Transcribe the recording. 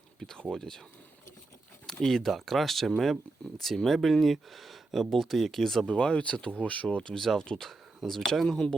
Підходять. І да, краще ці мебельні болти, які забиваються, того що от взяв тут звичайного.